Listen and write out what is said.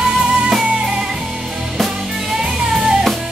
Of my creator.